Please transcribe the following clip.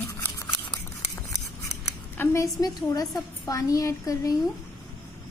अब मैं इसमें थोड़ा सा पानी ऐड कर रही हूँ।